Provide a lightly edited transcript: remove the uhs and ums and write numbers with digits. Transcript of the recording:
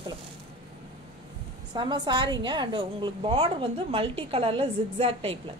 செம சாரீங்க. அண்டு உங்களுக்கு பார்டர் வந்து மல்டி கலரில் ஜிக்ஸாக் டைப்பில்.